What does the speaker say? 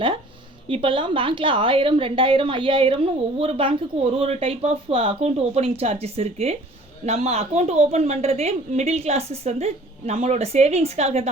இப்போல்லாம் பேங்க்கில் 1000, 2000, 5000னு ஒவ்வொரு பேங்க்குக்கும் ஒரு ஒரு type of account opening charges இருக்குது. நம்ம அக்கௌண்ட் ஓப்பன் பண்ணுறதே மிடில் கிளாஸஸ் வந்து நம்மளோட சேவிங்ஸ்க்காக தான்.